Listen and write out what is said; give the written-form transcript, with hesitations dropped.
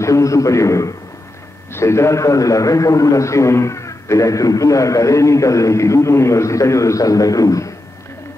Superior. Se trata de la reformulación de la estructura académica del Instituto Universitario de Santa Cruz.